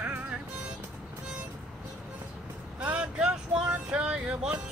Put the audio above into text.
I just want to tell you what's